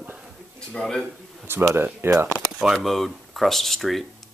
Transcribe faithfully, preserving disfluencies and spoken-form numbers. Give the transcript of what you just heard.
That's about it. That's about it, yeah. Oh, I mowed across the street.